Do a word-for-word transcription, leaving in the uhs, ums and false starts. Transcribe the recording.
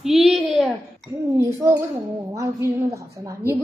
咦，你说为什么我妈的鸡弄的好吃吗？你不。